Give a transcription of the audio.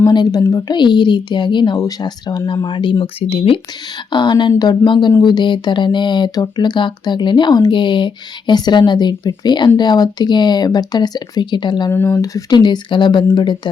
ಮನೇಲಿ ಬಂದ್ಬಿಟ್ಟು ಈ ರೀತಿಯಾಗಿ ನಾವು ಶಾಸ್ತ್ರವನ್ನು ಮಾಡಿ ಮುಗಿಸಿದ್ದೀವಿ. ನನ್ನ ದೊಡ್ಡ ಮಗನಿಗೂ ಇದೇ ಥರನೇ ತೊಟ್ಲಿಗೆ ಹಾಕ್ದಾಗ್ಲೇ ಅವನಿಗೆ ಹೆಸ್ರನ್ನೋದು ಇಟ್ಬಿಟ್ವಿ. ಅಂದರೆ ಅವತ್ತಿಗೆ ಬರ್ತಡೇ ಸರ್ಟಿಫಿಕೇಟ್ ಎಲ್ಲನೂ ಒಂದು 15 ಡೇಸ್ಗೆಲ್ಲ ಬಂದುಬಿಡುತ್ತೆ.